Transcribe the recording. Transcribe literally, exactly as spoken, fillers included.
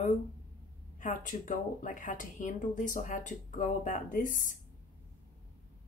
How to go, like how to handle this or how to go about this.